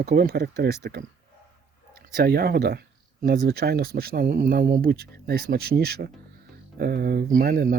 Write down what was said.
Смаковим характеристикам. Ця ягода надзвичайно смачна, вона, мабуть, найсмачніша в мене на